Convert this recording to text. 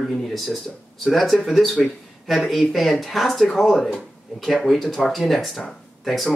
You need a system. So that's it for this week. Have a fantastic holiday and can't wait to talk to you next time. Thanks so much.